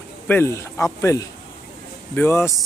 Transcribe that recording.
Apple, apple. Viewers.